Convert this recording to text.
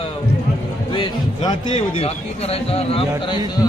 द्वेष जाती जाती करायचा, राम करायचं.